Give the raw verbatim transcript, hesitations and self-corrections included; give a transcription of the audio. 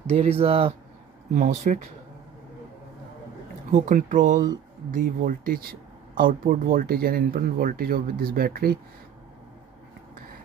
There is a MOSFET who control the voltage, output voltage and input voltage of this battery.